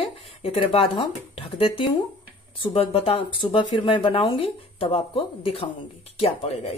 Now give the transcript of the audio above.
एक बाद हम ढक देती हूँ। सुबह फिर मैं बनाऊंगी तब आपको दिखाऊंगी कि क्या पड़ेगा।